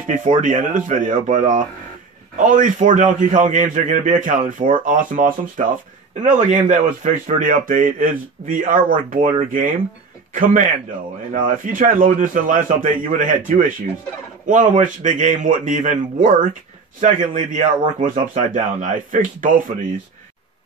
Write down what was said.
Before the end of this video, but all these 4 Donkey Kong games are going to be accounted for. Awesome, awesome stuff. Another game that was fixed for the update is the artwork border game, Commando. And if you tried loading this in the last update, you would have had two issues. One of which, the game wouldn't even work. Secondly, the artwork was upside down. I fixed both of these.